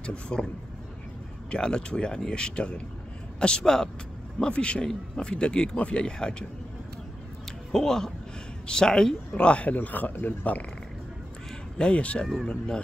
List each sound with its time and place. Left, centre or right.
0.0 s speech: centre
1.5 s speech: centre
7.7 s speech: centre
9.3 s speech: left
9.8 s speech: left
11.8 s speech: left